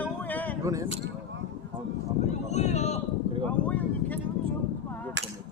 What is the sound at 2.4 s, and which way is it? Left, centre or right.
Speech, left.